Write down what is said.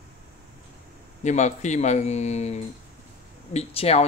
Nhưng mà khi mà bị treo.